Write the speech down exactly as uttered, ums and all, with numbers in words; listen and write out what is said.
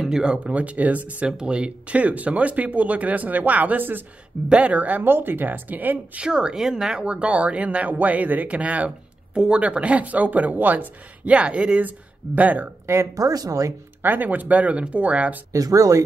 Do open, which is simply two. So most people would look at this and say, wow, this is better at multitasking. And sure, in that regard, in that way that it can have four different apps open at once, yeah, it is better. And personally, I think what's better than four apps is really